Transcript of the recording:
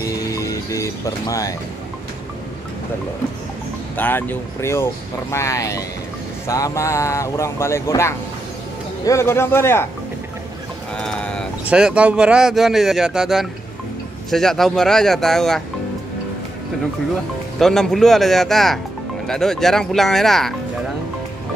Di Permai. Tanjung Priok Permai sama urang Balai Godang. Yo, Balai Godang tuan ya. Sajak tahun bara tuan di Jakarta, tuan? Sajak tahun bara Jakarta, ah? Tahun 60 ah. Tahun 60 lah Jakarta. Ndak ado, jarang pulang ya dak? Jarang.